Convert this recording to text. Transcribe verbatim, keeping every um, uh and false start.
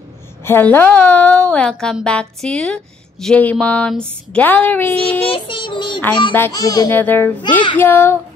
Hello! Welcome back to J-Mom's Gallery. I'm back with another video.